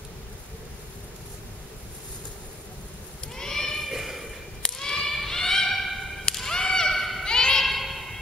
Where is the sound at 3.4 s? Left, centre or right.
Centre.